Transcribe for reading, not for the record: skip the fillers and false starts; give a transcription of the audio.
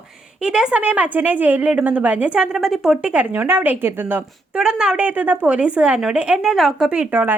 ഇതേ സമയം അച്ഛനെ ജയിലിലിടുമെന്ന് പറഞ്ഞ് ചന്ദ്രമതി പൊട്ടിക്കരഞ്ഞുകൊണ്ട് അവിടേക്ക് എത്തുന്നു. തുടർന്ന് അവിടെ എത്തുന്ന പോലീസുകാരനോട് എന്നെ ലോക്കപ്പ് ഇട്ടോളാൻ.